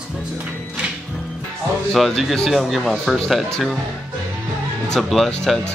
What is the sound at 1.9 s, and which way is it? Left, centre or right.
Speech, centre.